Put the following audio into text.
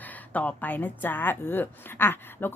ต่อไปนะจ๊ะเอออ่ะแล้ว